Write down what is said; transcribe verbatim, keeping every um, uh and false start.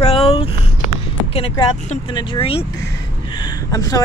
Rose, gonna grab something to drink. I'm so